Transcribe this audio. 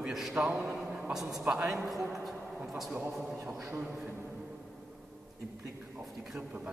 Wir staunen, was uns beeindruckt und was wir hoffentlich auch schön finden. Im Blick auf die Krippe.